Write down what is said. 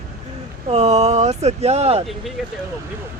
โอ้สุดยอด จริงพี่ก็เจอผมที่ผม